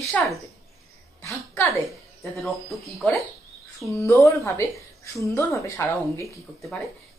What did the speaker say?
pressure দেয়, ধাক্কা দেয়, যাতে রক্ত কি করে সুন্দরভাবে সুন্দরভাবে সারা অঙ্গে কি করতে পারে,